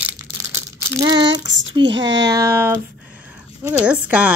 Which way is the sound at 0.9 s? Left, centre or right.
Centre.